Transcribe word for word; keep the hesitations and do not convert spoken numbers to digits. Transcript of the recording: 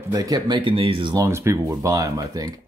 They kept making these as long as people would buy them, I think.